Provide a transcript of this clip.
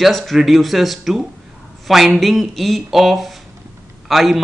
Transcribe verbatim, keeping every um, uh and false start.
Just reduces to finding E of I.